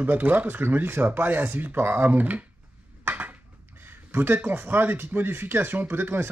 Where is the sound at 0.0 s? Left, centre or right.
Right.